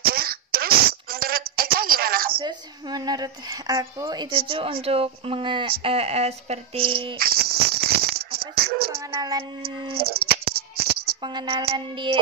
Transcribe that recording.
Ya, terus menurut Eka gimana? Terus menurut aku itu tuh untuk seperti apa sih, pengenalan pengenalan di.